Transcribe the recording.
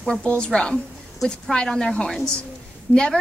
Where bulls roam, with pride on their horns. Never.